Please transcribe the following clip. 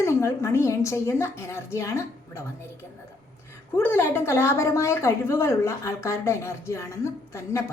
നിങ്ങൾ മണി ഏൺ ചെയ്യുന്ന എനർജിയാണ് ഇവിടെ വന്നിരിക്കുന്നത്. കൂടുതലായിട്ടും കലാപരമായ കഴിവുകളുള്ള ആൾക്കാരുടെ എനർജിയാണെന്ന് തന്നെ.